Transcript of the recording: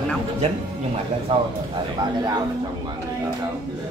Nóng dính nhưng mà cái sôi rồi ba cái rau này xong rồi sao?